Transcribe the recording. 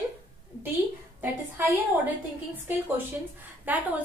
D, that is higher order thinking skill questions, that also.